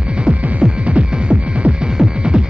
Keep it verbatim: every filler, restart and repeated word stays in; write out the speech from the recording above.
(no speech)